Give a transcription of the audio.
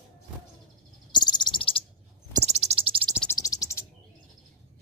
(no speech)